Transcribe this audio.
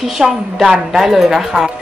ที่ช่องดันได้เลยนะคะ